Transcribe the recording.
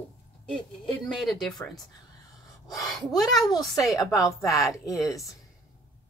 It made a difference. What I will say about that is,